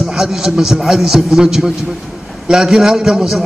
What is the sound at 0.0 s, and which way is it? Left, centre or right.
A man's voice, centre.